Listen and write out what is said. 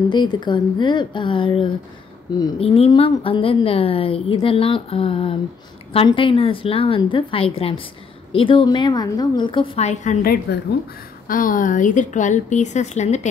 வந்து இதுக்கு வந்து மினிமம் வந்து இந்த இதெல்லாம் கண்டெய்னர்ஸ்லாம் வந்து 5 கிராம்ஸ். இதுவுமே வந்து உங்களுக்கு 500 வரும். இது 12 பீசஸ்லேருந்து.